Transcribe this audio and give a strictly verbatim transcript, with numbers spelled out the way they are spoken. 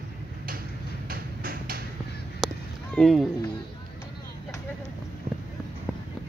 Ooh.